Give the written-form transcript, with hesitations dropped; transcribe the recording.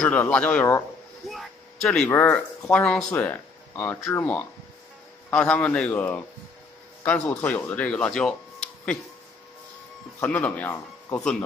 吃的辣椒油，这里边花生碎啊、芝麻，还有他们那个甘肃特有的这个辣椒，嘿，盆子怎么样？够炖的。